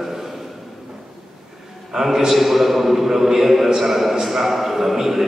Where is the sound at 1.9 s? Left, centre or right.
Centre.